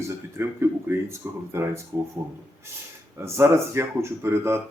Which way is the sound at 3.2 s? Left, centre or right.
Right.